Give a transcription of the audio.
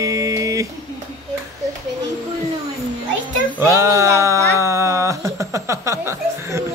It's too filling. Cool naman niya. Why is too filling like that? Wow! This is too